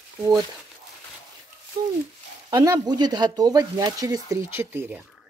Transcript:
Вот. Она будет готова дня через 3-4.